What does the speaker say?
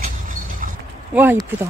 와, 이쁘다.